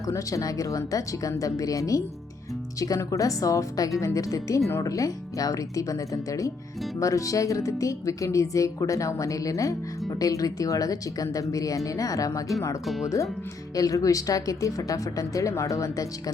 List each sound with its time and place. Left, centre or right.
0.0 s speech: left
12.8 s speech: centre
13.7 s speech: left